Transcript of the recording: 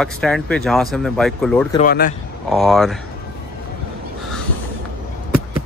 Stand पे, जहाँ से हमने बाइक को लोड करवाना है। और।